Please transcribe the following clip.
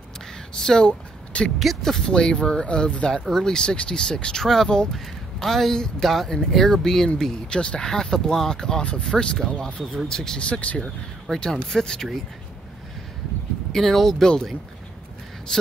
So to get the flavor of that early 66 travel, I got an Airbnb just a half a block off of Frisco, off of Route 66 here, right down 5th Street, in an old building, so